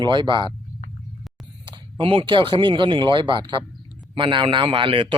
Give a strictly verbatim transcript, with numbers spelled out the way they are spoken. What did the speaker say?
ร้อยบาท มะม่วงแก้วขมิ้นก็ หนึ่งร้อย บาทครับ มะนาวน้ำหวานเหลือต้น